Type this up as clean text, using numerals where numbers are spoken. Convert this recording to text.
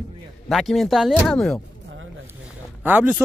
Dokumentalniy hamma yo'q. Abli.